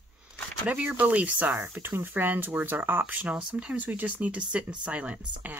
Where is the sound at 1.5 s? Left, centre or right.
Right.